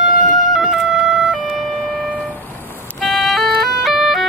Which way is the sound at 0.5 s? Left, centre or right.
Centre.